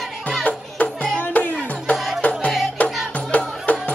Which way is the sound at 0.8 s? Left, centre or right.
Left.